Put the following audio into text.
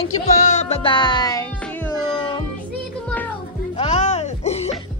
Thank you po. Bye-bye. See you. See you tomorrow. Ah.